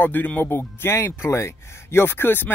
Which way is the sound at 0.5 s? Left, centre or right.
Left.